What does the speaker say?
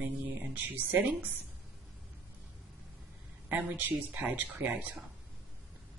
Menu and choose Settings, and we choose Page Creator.